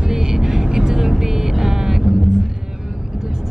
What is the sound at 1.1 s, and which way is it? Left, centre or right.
Music, centre.